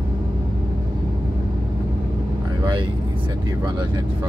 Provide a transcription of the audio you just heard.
Aí vai incentivando a gente a